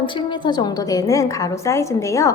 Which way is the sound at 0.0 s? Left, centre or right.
Centre.